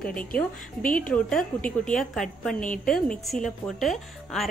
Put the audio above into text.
கிடைக்கும். பீட்ரூட்டை குட்டி குட்டியாக கட் பண்ணிவிட்டு மிக்சியில் போட்டு.